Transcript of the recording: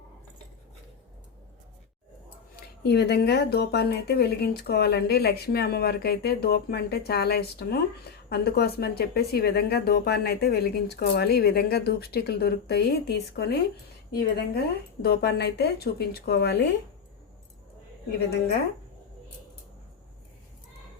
ఈ విధంగా ధూపాన్ని అయితే వెలిగించుకోవాలండి. లక్ష్మీ అమ్మవారికి అయితే ధూపం అంటే చాలా ఇష్టము. అందుకోసం అని చెప్పేసి ఈ విధంగా ధూపాన్ని అయితే వెలిగించుకోవాలి. ఈ విధంగా ధూప్ స్టిక్లు దొరుకుతాయి, తీసుకొని ఈ విధంగా ధూపాన్ని అయితే చూపించుకోవాలి. ఈ విధంగా.